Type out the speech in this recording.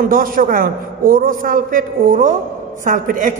দর্শক আয়ন, ওরো সালফেট, ওরো সালফেট একই।